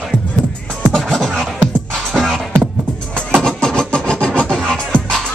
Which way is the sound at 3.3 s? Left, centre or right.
Centre.